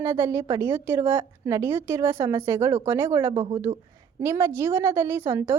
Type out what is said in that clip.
ಜೀವನದಲ್ಲಿ ನಡೆಯುತ್ತಿರುವ ಸಮಸ್ಯೆಗಳು ಕೊನೆಗೊಳ್ಳಬಹುದು. ನಿಮ್ಮ ಜೀವನದಲ್ಲಿ ಸಂತೋಷ.